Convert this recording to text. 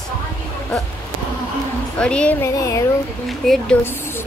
और ये मैंने एरो ये दो।